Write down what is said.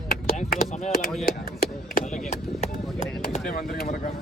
Thanks bro, செமையாக விளாண்டீங்க, நல்ல game. Next time வந்துருங்க மறக்காம.